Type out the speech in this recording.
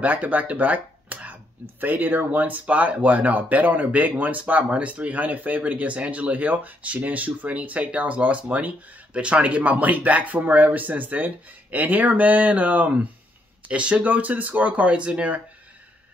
Back to back to back. Faded her one spot. Well, no, bet on her big one spot, minus 300 favorite against Angela Hill. She didn't shoot for any takedowns, lost money. Been trying to get my money back from her ever since then. And here, man, it should go to the scorecards in there.